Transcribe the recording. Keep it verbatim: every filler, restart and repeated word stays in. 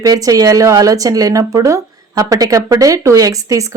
Prepare చేయాలో ఆలోచన లేనప్పుడు అప్పటికప్పుడే టూ ఎగ్స్ తీసుకు.